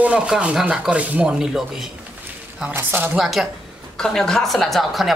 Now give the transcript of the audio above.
कोनो काम धंधा करे के मन नहीं लगे है हमरा। सरधुआ के खने घास ला जाओ खने।